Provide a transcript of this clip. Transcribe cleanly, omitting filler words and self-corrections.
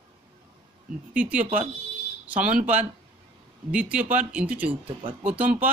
তৃতীয় পদ সমানুপাত দ্বিতীয় পদ ইন্টু চতুর্থ পদ। প্রথম পদ।